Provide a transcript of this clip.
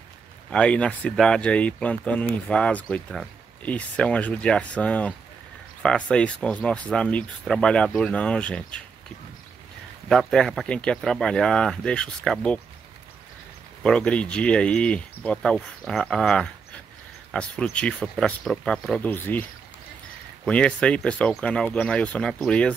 Aí na cidade aí, plantando em vaso, coitado. Isso é uma judiação. Faça isso com os nossos amigos trabalhadores não, gente. Que dá terra para quem quer trabalhar. Deixa os caboclos progredir aí. Botar as frutíferas para produzir. Conheça aí, pessoal, o canal do Anailson Natureza.